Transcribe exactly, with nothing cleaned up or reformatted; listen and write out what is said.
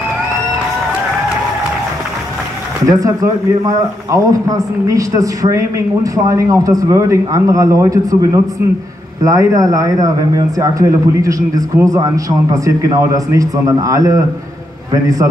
Und deshalb sollten wir immer aufpassen, nicht das Framing und vor allen Dingen auch das Wording anderer Leute zu benutzen. Leider, leider, wenn wir uns die aktuellen politischen Diskurse anschauen, passiert genau das nicht, sondern alle, wenn ich